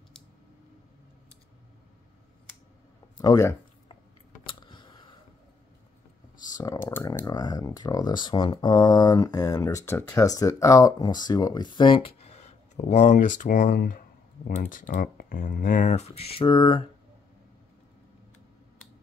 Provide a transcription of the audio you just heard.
Okay. So we're gonna go ahead and throw this one on and just to test it out, we'll see what we think. The longest one went up in there for sure.